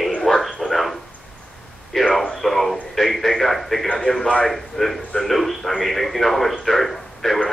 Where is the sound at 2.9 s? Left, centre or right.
Centre.